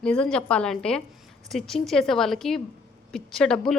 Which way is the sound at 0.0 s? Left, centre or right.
Centre.